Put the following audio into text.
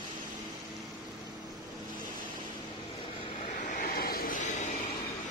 (no speech)